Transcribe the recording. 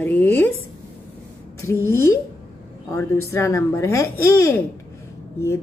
Is 3 और दूसरा number है 8। ये।